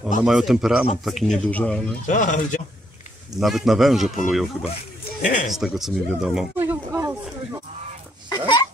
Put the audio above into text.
One mają temperament taki nieduży, ale nawet na węże polują chyba. Z tego, co mi wiadomo.